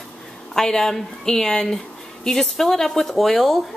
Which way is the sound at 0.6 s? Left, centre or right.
Centre.